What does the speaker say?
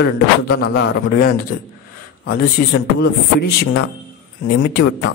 2 episode தான் நல்லா ஆரம்படியாக இருந்தது. அது சீசன் 2ல் ஃபினிஷிங் தான் நிமித்தி விட்டான்.